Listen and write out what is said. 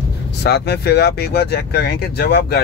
साथ में फिर आप एक बार चेक करें कि जब आप गाड़ी